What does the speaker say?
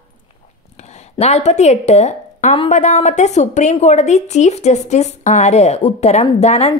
48. 50-ാമത്തെ supreme കോടതി chief justice ആര്? ഉത്തരം.